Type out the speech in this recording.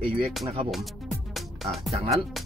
AUX นะครับผม จากนั้น